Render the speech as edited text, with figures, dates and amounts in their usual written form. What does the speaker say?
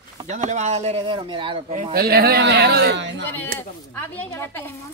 Ya no le vas a dar el heredero, mira cómo. El heredero. Ah, bien, ya le pegué.